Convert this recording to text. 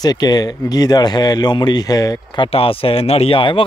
जैसे कि गीदड़ है, लोमड़ी है, खटास है, नढ़िया है।